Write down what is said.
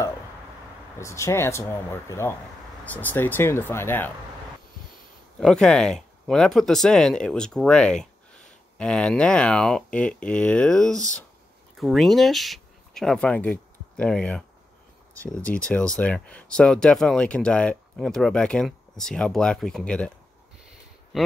There's a chance it won't work at all. So stay tuned to find out. Okay, when I put this in, it was gray. And now it is greenish. I'm trying to find a good... There we go. See the details there. So definitely can dye it. I'm going to throw it back in and see how black we can get it.